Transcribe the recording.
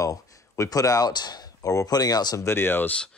We put out, or we're putting out some videos.